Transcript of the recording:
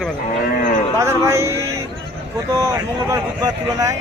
বাজার? বাজার ভাই গত মঙ্গলবার বুধবার তুলনায়।